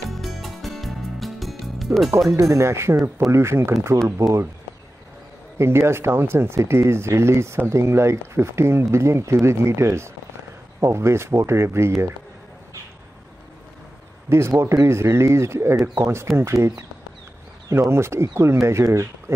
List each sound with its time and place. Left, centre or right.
0.1 s music: centre
2.0 s speech: right
5.6 s speech: right
14.3 s a man's voice: right